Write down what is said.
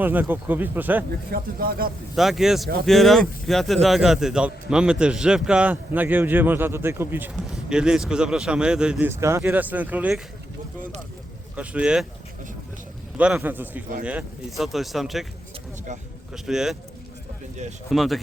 Można kupić, proszę? Kwiaty dla Agaty. Tak jest, popieram. Kwiaty dla Agaty. Mamy też drzewka na giełdzie, można tutaj kupić w Jedlińsku, zapraszamy do Jedlińska. Jaki raz ten królik? Kosztuje? Baran francuski chyba, nie? I co to jest samczyk? Kosztuje? 150. Tu mam taki